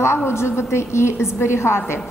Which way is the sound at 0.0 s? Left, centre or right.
Left.